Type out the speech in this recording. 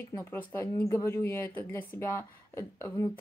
Но просто не говорю я это для себя внутри.